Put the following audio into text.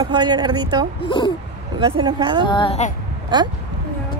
¿Enojado, Leonardito? ¿Vas enojado? ¿Ah? No.